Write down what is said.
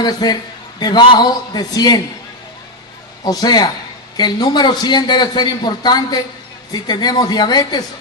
Debe ser debajo de 100. O sea, que el número 100 debe ser importante si tenemos diabetes.